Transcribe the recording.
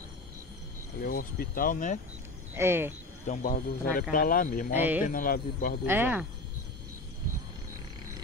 Ali é o hospital, né? É. Então Barra do Rosário é pra lá mesmo. Olha a antena lá de Barra do Rosário. É.